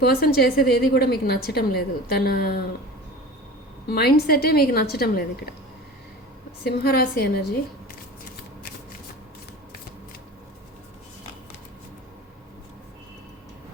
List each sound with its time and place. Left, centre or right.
0.0 s a woman's voice: left
3.8 s a woman's voice: left
6.7 s a woman's voice: left